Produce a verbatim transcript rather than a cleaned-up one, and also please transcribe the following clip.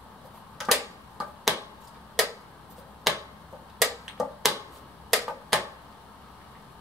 (no speech)